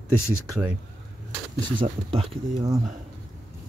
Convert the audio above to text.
This is clean. This is at the back of the arm.